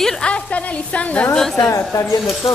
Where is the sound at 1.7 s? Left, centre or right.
Left.